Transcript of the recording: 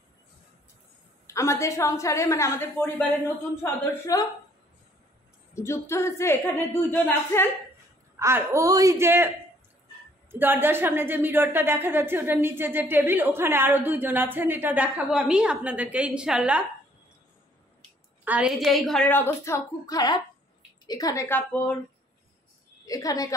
আমাদের সংসারে মানে আমাদের পরিবারের নতুন সদস্য যুক্ত হয়েছে, এখানে দুইজন আছেন। আর ওই যে দরজার সামনে যে মিররটা দেখা যাচ্ছে, ওটার নিচে যে টেবিল, ওখানে আরো দুইজন আছেন। এটা দেখাবো আমি আপনাদেরকে ইনশাল্লাহ। আর এই যে এই ঘরের অবস্থাও খুব খারাপ, এখানে কাপড়, এখানে।